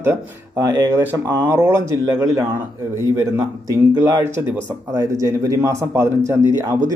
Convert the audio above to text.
ഏകദേശം 6ഓളം ജില്ലകളിലാണ് ഈ വരുന്ന തിങ്കളാഴ്ച ദിവസം, അതായത് ജനുവരി മാസം 15-ാം തീയതി അവധി.